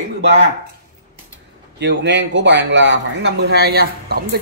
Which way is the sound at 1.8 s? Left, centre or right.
Right.